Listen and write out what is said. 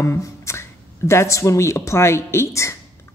That's when we apply 8.